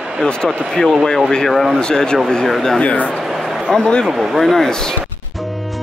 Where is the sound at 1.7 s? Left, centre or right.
Centre.